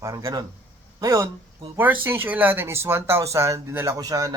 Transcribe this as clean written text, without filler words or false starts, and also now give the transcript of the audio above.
Parang ganun. Ngayon, kung first change oil natin is 1,000, dinala ko siya.